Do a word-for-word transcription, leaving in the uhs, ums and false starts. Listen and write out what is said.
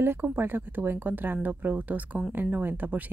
Les comparto que estuve encontrando productos con el noventa por ciento.